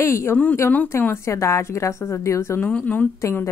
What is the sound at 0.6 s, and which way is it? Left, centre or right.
A woman's voice, left.